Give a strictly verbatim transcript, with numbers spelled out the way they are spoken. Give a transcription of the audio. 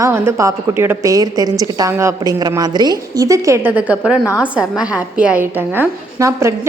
வந்து பாப்புக்குட்டியோட பேர் தெரிஞ்சுக்கிட்டாங்க அப்படிங்கிற மாதிரி. இது கேட்டதுக்கப்புறம் நான் செம்ம ஹாப்பி ஆகிட்டேங்க. நான் ப்ரெக்னென்ட்.